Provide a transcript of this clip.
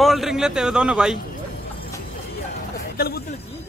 Cold drink लेते हुए दोनों भाई।